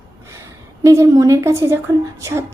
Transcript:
নিজের মনের কাছে যখন।